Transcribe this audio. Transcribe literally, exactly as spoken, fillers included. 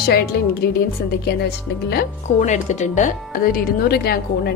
ആയിട്ടുള്ള ഇൻഗ്രീഡിയൻസ് എന്തൊക്കെയാണെന്ന് വെച്ചിട്ടുണ്ടെങ്കിൽ കൂൺ എടുത്തിട്ടുണ്ട്. അതൊരു ഇരുന്നൂറ് ഗ്രാം കൂൺ.